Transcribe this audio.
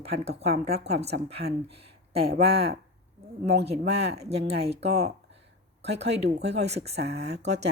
พันกับความรักความสัมพันธ์ แต่ว่ามองเห็นว่ายังไงก็ ค่อยๆดูค่อยๆศึกษาก็จะ